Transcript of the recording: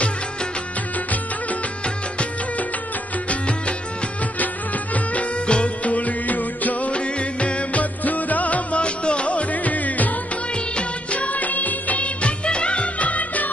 ગોકુળિયું છોડીને મથુરામાં દોડી. ગોકુળિયું છોડીને મથુરામાં.